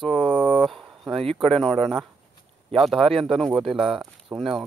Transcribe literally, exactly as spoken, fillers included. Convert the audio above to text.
So ಈ ಕಡೆ ನೋಡೋಣ, ಯಾವ ದಾರಿ ಅಂತಲೂ ಗೊತ್ತಿಲ್ಲ, ಸುಮ್ಮನೆ.